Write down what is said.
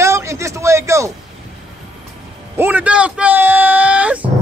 Out, and this the way it go. Uno, dos, tres.